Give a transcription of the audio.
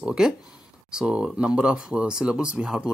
Okay, so number of syllables we have to